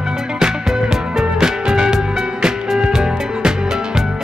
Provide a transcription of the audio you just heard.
(no speech)